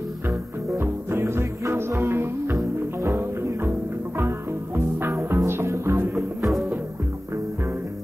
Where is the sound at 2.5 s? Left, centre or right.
Right.